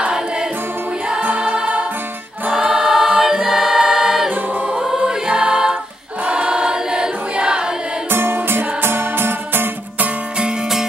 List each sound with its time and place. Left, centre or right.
0.0 s music: centre
2.5 s choir: centre
8.1 s music: right